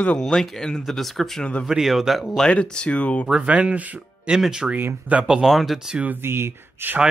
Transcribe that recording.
The link in the description of the video that led to revenge imagery that belonged to the child.